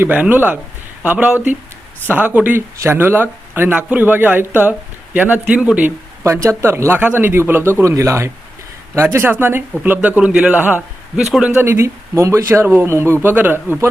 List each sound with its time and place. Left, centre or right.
0.1 s a man's voice: right
2.6 s speech: right
3.8 s a man's voice: centre
6.2 s speech: right
7.0 s a man's voice: right